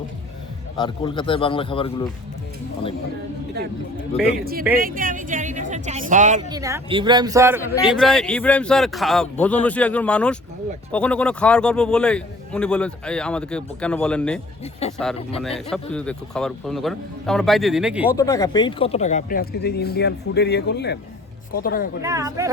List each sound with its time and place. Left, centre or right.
0.8 s speech: centre
4.8 s a woman's voice: right
6.5 s speech: centre
7.9 s a man's voice: centre
14.6 s speech: centre
15.4 s a man's voice: centre
18.1 s speech: centre; by 21.8 s left
22.0 s speech: centre